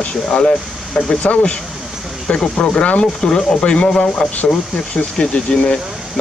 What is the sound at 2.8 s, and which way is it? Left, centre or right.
Speech, left.